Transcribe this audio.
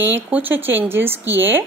कुछ चेंजेस किए।